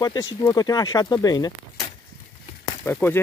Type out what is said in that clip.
Pode ter sido uma que eu tenho achado também, né? Qualquer coisa.